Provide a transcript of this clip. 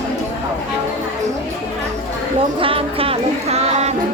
โรงทานค่ะโรงทาน